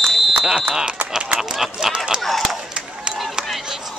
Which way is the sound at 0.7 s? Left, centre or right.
Centre.